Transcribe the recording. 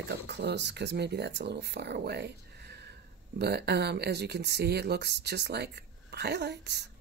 Up close, because maybe that's a little far away. But as you can see, it looks just like highlights.